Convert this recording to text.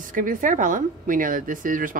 This is going to be the cerebellum. We know that this is responsible